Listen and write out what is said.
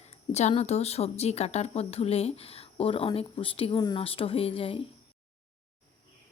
জানো তো, সবজি কাটার পর ধুলে ওর অনেক পুষ্টিগুণ নষ্ট হয়ে যায়।